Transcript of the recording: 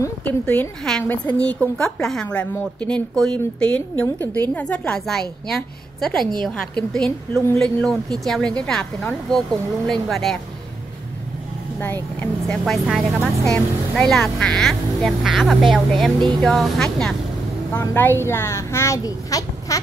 Kim tuyến, hàng bên Sơn Nhi cung cấp là hàng loại 1 cho nên kim tuyến, nhúng kim tuyến nó rất là dày nha, rất là nhiều hạt kim tuyến, lung linh luôn, khi treo lên cái rạp thì nó vô cùng lung linh và đẹp. Đây em sẽ quay xa cho các bác xem. Đây là thả, rèm thả và bèo để em đi cho khách nè. Còn đây là hai vị khách khác.